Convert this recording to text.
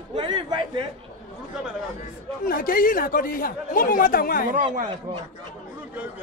Were you invited? Nna, ka ihe ị na-akọdo ihe a, mụ bụ nwata nwaanyị.